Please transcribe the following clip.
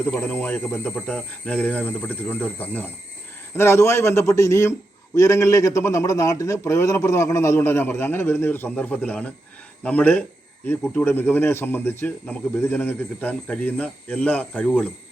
പഠനവുമായൊക്കെ ബന്ധപ്പെട്ട മേഖലയുമായി ബന്ധപ്പെട്ട് തിരുവനന്തപുരത്ത് തങ്ങുകയാണ്. എന്നാൽ അതുമായി ബന്ധപ്പെട്ട് ഇനിയും ഉയരങ്ങളിലേക്ക് എത്തുമ്പോൾ നമ്മുടെ നാട്ടിന് പ്രയോജനപ്രദമാക്കണമെന്ന് അതുകൊണ്ടാണ് ഞാൻ പറഞ്ഞത്. അങ്ങനെ വരുന്ന ഒരു സന്ദർഭത്തിലാണ് നമ്മുടെ ഈ കുട്ടിയുടെ മികവിനെ സംബന്ധിച്ച് നമുക്ക് ബഹുജനങ്ങൾക്ക് കിട്ടാൻ കഴിയുന്ന എല്ലാ കഴിവുകളും.